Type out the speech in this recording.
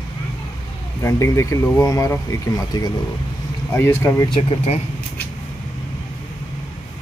Branding देखिए, लोगो हमारा, एक ही माती का लोगो। आइए इसका वेट चेक करते हैं।